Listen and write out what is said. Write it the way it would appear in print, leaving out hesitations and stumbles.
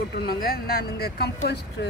போட்டுருந்தோங்க. நான் இங்கே கம்போஸ்ட்.